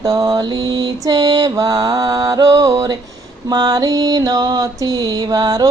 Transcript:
છે વારો રે, મારી નથી વારો.